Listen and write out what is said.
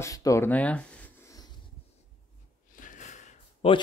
Просторная. Очень.